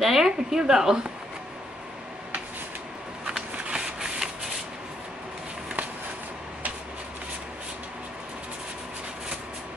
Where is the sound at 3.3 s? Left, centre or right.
Centre.